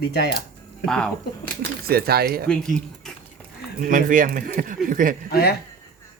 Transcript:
ดีใจเหรอ่ะ เปล่า เสียใจ เวียงทิ้ง ไม่เฟี้ยงไม่เฟี้ยง อะไรนะ